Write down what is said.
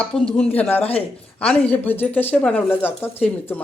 आपण धुवून घेणार आहे आणि हे भजे कसे बनवले जातात हे मी तुम्हाला.